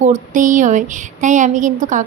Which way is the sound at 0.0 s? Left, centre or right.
Right.